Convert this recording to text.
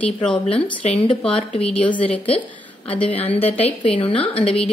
Problems ரெண்டு part videos இருக்குது. அது அந்த டைப் வேணும்னா அந்த வீடியோ.